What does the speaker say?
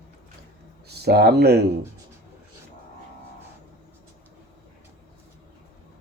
31